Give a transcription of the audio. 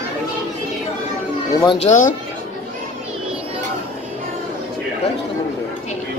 ایمان جان.